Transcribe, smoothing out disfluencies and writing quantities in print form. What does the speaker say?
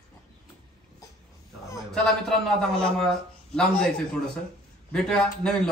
चला मित्रांनो, आता मला लांब जायचंय थोडस. भेटूया नवीन.